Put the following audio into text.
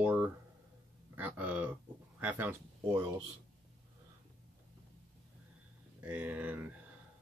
Half ounce oils, and